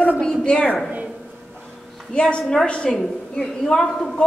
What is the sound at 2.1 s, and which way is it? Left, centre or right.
A woman's voice, left.